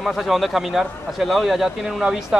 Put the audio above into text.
Más hacia dónde caminar, hacia el lado de allá tienen una vista.